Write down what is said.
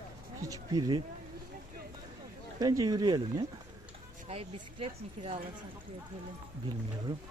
Hiçbiri. Bence yürüyelim ya. Hayır, bisiklet mi kiralasak diyor. Bilmiyorum.